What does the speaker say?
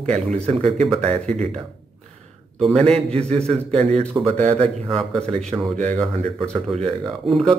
Calculation करके बताया थी डेटा। तो मैंने जिस जिस कैंडिडेट्स को बताया था कि हाँ आपका सिलेक्शन हो जाएगा, 100% हो जाएगा, उनका।